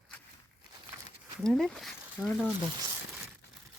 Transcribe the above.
ഇതുണ്ട്. ആണ്ടോ.